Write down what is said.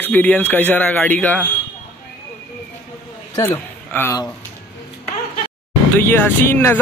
Experience कैसा रहा गाड़ी का? चलो। हाँ, तो ये हसीन नज़ारा।